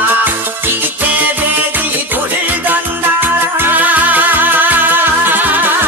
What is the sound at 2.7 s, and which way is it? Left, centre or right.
Music, right.